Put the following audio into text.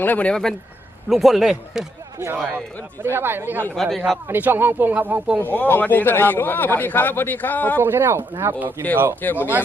เลยมื้อนี้มันเป็นลุงพลเลย สวัสดีครับ สวัสดีครับ สวัสดีครับ อันนี้ช่องฮ่องปงครับ ฮ่องปง โอ้ สวัสดีครับ สวัสดีครับ สวัสดีครับ ฮ่องปง Channel นะครับ โอเค โอเค มื้อนี้